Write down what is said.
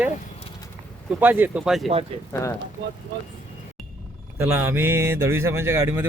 तुपाचे, तुपाचे. हा. चला, आम्ही दळवी साहेबांच्या गाडीमध्ये.